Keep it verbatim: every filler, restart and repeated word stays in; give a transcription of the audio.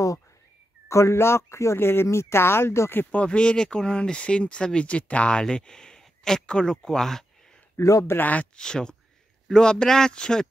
Colloquio l'eremita Aldo che può avere con un'essenza vegetale. Eccolo qua, lo abbraccio, lo abbraccio e